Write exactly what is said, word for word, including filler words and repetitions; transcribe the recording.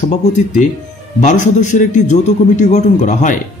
সভাপতিত্বে বারো সদস্যের একটি যৌথ কমিটি গঠন করা হয়।